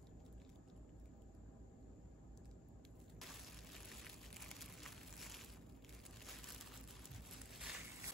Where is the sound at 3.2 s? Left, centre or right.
Centre.